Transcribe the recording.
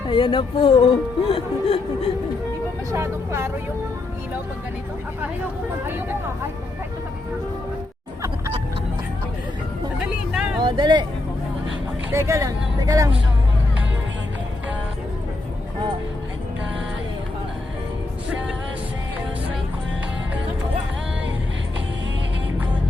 Ayan na po. Di ba masyadong klaro yung ilaw pag ganito? Ayoko nga. Kahit Dali na. Oh, dali. Teka lang, teka lang. Oh.